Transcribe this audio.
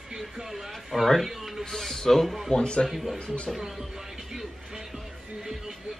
All right, so 1 second, guys. I'm sorry.